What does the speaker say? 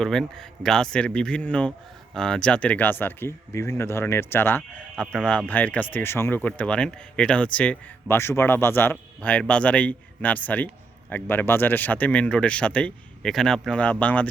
করবেন। গাছের বিভিন্ন জাতের গাছ আর কি, বিভিন্ন ধরনের চারা আপনারা ভাইয়ের কাছ থেকে সংগ্রহ করতে পারেন। এটা হচ্ছে বাসুপাড়া বাজার, ভাইয়ের বাজারেই নার্সারি, একবারে বাজারের সাথে, মেন রোডের সাথেই। এখানে আপনারা বাংলাদেশ।